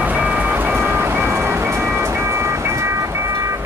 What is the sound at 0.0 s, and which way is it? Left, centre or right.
Vehicle, right.